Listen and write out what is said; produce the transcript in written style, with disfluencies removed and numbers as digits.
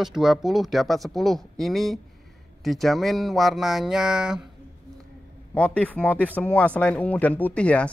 120 dapat 10. Ini dijamin warnanya motif-motif semua selain ungu dan putih ya.